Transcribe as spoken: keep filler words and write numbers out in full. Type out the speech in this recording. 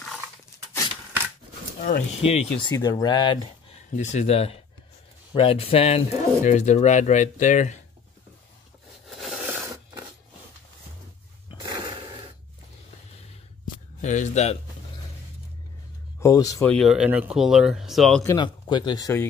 All right, here you can see the rad. This is the rad fan. There's the rad right there. There's that hose for your intercooler. So I'm gonna quickly show you.